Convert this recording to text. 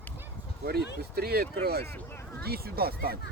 Фарид, быстрее открывайся. Иди сюда, стань.